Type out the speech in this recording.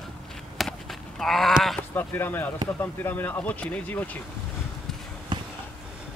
Dostat ty ramena, dostat tam ty ramena a oči, nejdřív oči.